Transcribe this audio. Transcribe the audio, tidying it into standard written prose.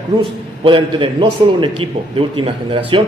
Cruz puedan tener no solo un equipo de última generación,